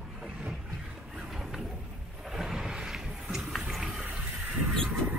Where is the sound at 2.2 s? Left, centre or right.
Centre.